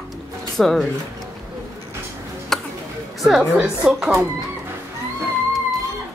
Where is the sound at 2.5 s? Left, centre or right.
Centre.